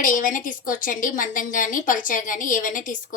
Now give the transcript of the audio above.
ఏవైనా తీసుకోవచ్చండి, మందం కానీ పల్చా కానీ ఏవైనా తీసుకో.